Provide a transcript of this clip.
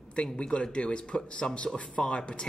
Thing we got to do is put some sort of fire protection.